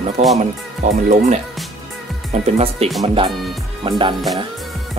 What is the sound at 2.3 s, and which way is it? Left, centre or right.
Speech, right.